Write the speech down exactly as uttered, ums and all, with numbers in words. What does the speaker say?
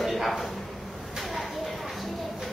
สดีครับ สวัสดีค่ะ ชื่อเด็กหญิง